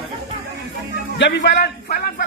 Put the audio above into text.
Javi, falan, falan, falan.